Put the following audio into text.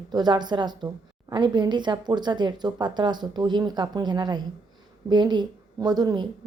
तो जाडसर असतो आणि भेंडीचा पुढचा देठ जो पातळ असतो तोही मी कापून घेणार आहे. भेंडी मधून मी.